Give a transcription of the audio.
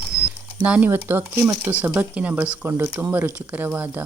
ನಾನಿವತ್ತು ಅಕ್ಕಿ ಮತ್ತು ಸಬ್ಬಕ್ಕಿನ ಬಳಸ್ಕೊಂಡು ತುಂಬ ರುಚಿಕರವಾದ.